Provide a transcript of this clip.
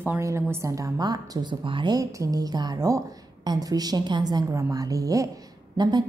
Foreign Language Center မှာကြိုဆိုပါရစေ။ဒီနေ့ကတော့ N3 Shinkansen Grammar လေးရဲ့ number